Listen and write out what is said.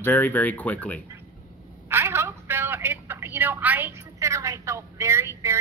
Very, very quickly. I hope so. I consider myself very, very